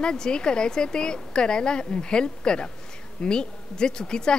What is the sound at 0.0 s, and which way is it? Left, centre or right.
Speech, left.